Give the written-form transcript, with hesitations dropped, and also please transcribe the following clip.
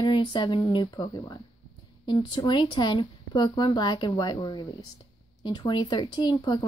107 new Pokemon. In 2010, Pokemon Black and White were released. In 2013, Pokemon